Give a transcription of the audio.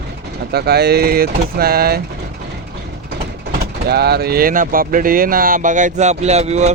आता काय येतच नाही यार. ये ना पापलेट, ये ना, बघायचं आपल्या व्ह्युअर.